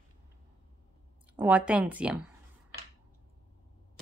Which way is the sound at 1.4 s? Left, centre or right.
Centre.